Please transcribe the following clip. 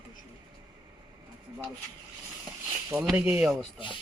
আচ্ছা, 1200। তোর লেগে এই অবস্থা।